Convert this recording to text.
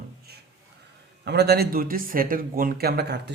আমরা জানি দুইটি সেটের গুণকে আমরা কার্তেশীয়।